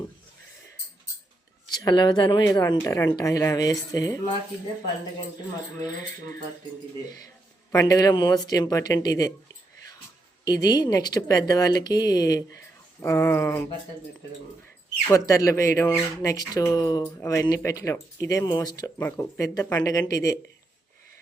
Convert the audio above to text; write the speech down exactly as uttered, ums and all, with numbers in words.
చలవదనం ఏదో అంటారంట ఇలా వేస్తే. మాకు ఇదే పండగ అంటే మాకు మోస్ట్ ఇంపార్టెంట్ ఇదే. పండుగలో మోస్ట్ ఇంపార్టెంట్ ఇదే. ఇది నెక్స్ట్ పెద్దవాళ్ళకి ఆ, బట్టలు పెట్టడం, పొత్తర్లు వేయడం, నెక్స్ట్ అవన్నీ పెట్టడం, ఇదే మోస్ట్ మాకు పెద్ద పండుగ అంటే ఇదే.